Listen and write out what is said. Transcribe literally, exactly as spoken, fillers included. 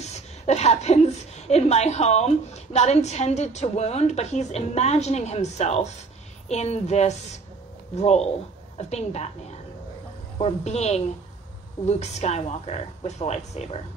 That happens in my home, not intended to wound, but he's imagining himself in this role of being Batman or being Luke Skywalker with the lightsaber.